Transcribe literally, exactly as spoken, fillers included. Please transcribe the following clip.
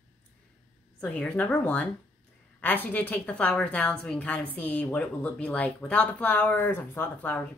So here's number one. I actually did take the flowers down so we can kind of see what it would look be like without the flowers. If you thought the flowers were